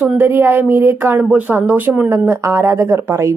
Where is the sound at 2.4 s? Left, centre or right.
Right.